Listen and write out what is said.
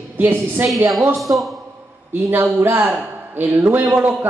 16 de agosto, inaugurar el nuevo local.